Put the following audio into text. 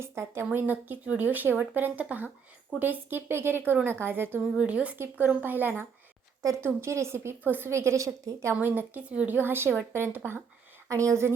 दिसतात, त्यामुळे नक्कीच व्हिडिओ शेवटपर्यंत पहा, कुठे स्किप वगैरे करू नका. जर तुम्ही व्हिडिओ स्किप करून पाहिला ना तर तुमची रेसिपी फसू वगैरे शकते, त्यामुळे नक्कीच व्हिडिओ हा शेवटपर्यंत पहा. आणि अजून.